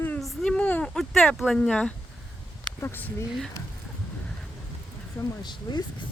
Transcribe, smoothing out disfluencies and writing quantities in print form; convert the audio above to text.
Зніму утеплення. Так шли. Це ми йшли з.